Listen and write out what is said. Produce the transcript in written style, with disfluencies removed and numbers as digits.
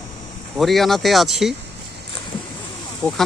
হরিয়ানাতে আছি। ওখানে।